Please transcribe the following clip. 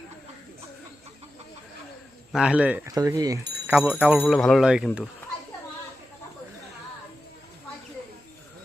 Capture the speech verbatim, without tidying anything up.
না হলে একটা কি কাপড় কাপড় পরলে ভালো লাগে কিন্তু।